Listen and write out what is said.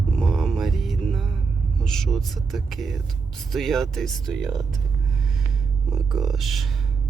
Мама рідна, ну що це таке? Тут стояти і стояти. My gosh.